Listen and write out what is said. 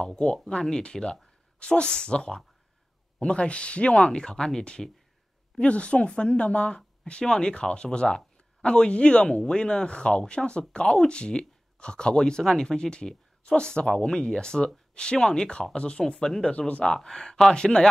过案例题的。说实话，我们还希望你考案例题，不就是送分的吗？希望你考，是不是啊？然后 EMV 呢，好像是高级考过一次案例分析题。说实话，我们也是希望你考，那是送分的，是不是啊？好，行了呀。